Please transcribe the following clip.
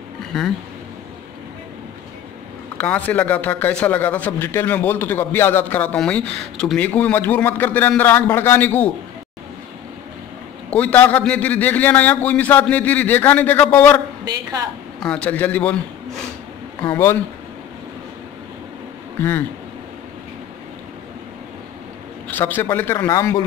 कहाँ से लगा था, कैसा लगा था, सब डिटेल में बोल तो तेरे को अभी आज़ाद कराता हूँ मैं। चुप, मेरे को भी मजबूर मत कर तेरे अंदर आग भड़काने को। कोई ताकत नहीं तेरी, देख लिया ना यहाँ कोई मिसात नहीं तेरी, देखा नहीं देखा पावर? देखा। हाँ चल जल्दी बोल। हाँ बोल। सबसे पहले तेरा नाम बोल।